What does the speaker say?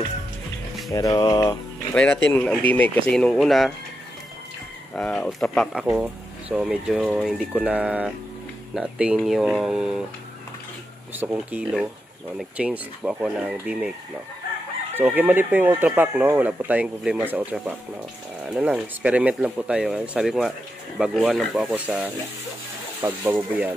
Pero try natin ang B-Meg kasi nung una Ultrapack ako. So medyo hindi ko na na-attain yung gusto kong kilo, no? Nag-change po ako ng B-Meg, no? So okay man din po yung Ultrapack, no? Wala po tayong problema sa Ultrapack, no? Ano lang, experiment lang po tayo. Sabi ko nga, baguhan lang po ako sa pagbababuyan.